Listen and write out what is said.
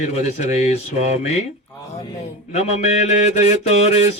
ಆಶೀರ್ವದಿಸಿರಿ ಸ್ವಾಮಿ. ನಮ್ಮ ಮೇಲೆ ದಯ ತೋರಿ.